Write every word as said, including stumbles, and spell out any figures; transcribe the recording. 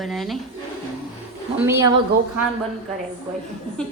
બનાવે નહીં મમ્મી? હવે ઘઉં ખાવાનું બંધ કરે કોઈ.